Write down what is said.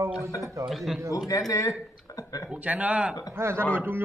Uống chén đi. Uống chén nữa. Hay là ra đồi Trung.